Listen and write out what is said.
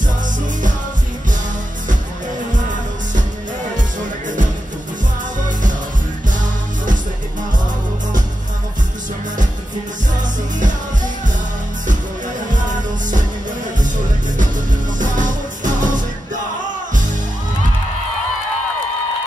Sexy als ik dans. Zo lekker dat ik op mijn zwaar word. Als ik dans, dan steek ik mijn handen op. Ga mijn voeten zo maar lekker voelen. Sexy als ik dans. Wil jij haar los swingen, je heupen zo lekker dat het een gevaar wordt. Als ik dans.